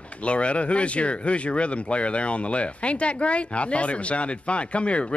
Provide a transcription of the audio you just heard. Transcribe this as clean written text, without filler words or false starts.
Loretta. Who is your rhythm player there on the left? Ain't that great? I thought it sounded fine. Come here.